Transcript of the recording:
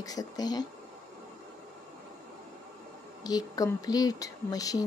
सकते हैं ये कंप्लीट मशीन।